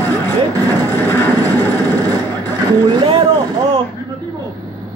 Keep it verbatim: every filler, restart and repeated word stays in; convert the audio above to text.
¿Eh? ¡Culero! ¡Oh!